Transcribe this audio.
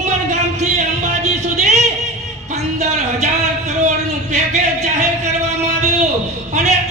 ઉમરગામથી અંબાજી સુધી 15,000 કરોડનું પેકેજ જાહેર કરવામાં આવ્યું અને.